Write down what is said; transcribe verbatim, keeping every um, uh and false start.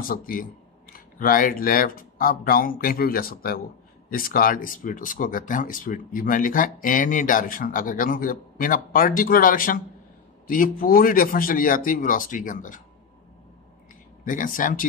सकती है, right, left, up, down, कहीं पे भी जा सकता है वो। Is called speed, उसको कहते हैं हम स्पीड। ये मैंने लिखा है एनी डायरेक्शन। अगर कहता हूँ कि इन a particular direction, तो ये पूरी डेफिनेशन चली जाती है वेलोसिटी के अंदर। लेकिन सेम चीज।